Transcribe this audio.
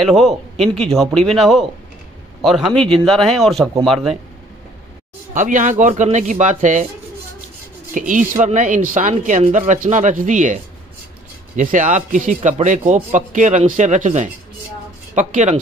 हो, इनकी झोपड़ी भी ना हो और हम ही जिंदा रहें और सबको मार दें। अब यहाँ गौर करने की बात है कि ईश्वर ने इंसान के अंदर रचना रच दी है। जैसे आप किसी कपड़े को पक्के रंग से रच दें, पक्के रंग।